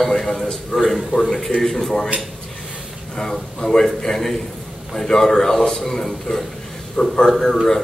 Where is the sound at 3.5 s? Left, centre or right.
Centre.